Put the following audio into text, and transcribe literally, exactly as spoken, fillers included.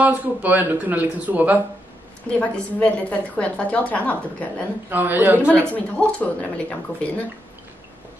En skopa och ändå kunna liksom sova. Det är faktiskt väldigt, väldigt skönt för att jag tränar alltid på kvällen. Och då Ja, jag gör också det. vill man liksom inte ha tvåhundra milligram koffein.